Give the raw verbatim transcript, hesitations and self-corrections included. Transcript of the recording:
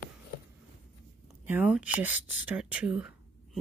Now just start to